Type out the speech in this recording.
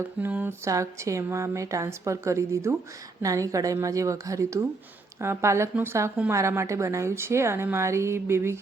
પાલકનું શાક છે એમાં મેં ટ્રાન્સફર કરી દીધું, નાની કઢાઈમાં જે વઘાર્યું હતું. પાલકનું શાક હું મારા માટે બનાવ્યું છે અને મારી બેબી.